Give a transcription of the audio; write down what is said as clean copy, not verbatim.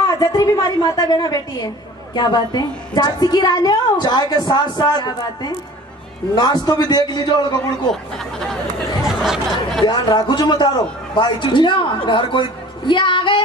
जतरी भी मारी माता बहना बेटी है, क्या बात है, झांसी की रानी हो। चाय के साथ साथ क्या बात है, नाश्तो भी देख लीजिए हल्को फुल्को। ध्यान राखू छु मैं तारो भाई। लो। हर कोई। ये आ गए।